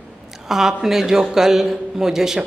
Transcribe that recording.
आपने जो कल मुझे।